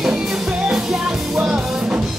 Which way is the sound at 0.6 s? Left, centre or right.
Centre.